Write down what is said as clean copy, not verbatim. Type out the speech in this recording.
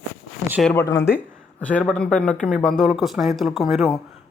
Share button ఉంది. ఆ share button పైన నొక్కి మీ బంధువులకు, స్నేహితులకు మీరు.